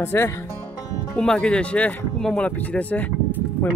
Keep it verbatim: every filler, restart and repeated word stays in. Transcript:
আছে। উমাকে যাইছে, উমা মোলা পিছিয়ে আছে। মই।